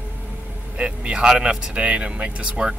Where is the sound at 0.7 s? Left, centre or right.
Centre.